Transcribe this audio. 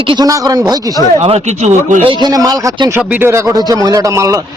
কিছু না করেন, ভয় কিসের? আবার কিছু করি। এইখানে মাল খাচ্ছেন, সব ভিডিও রেকর্ড হচ্ছে, মহিলাটা মাল।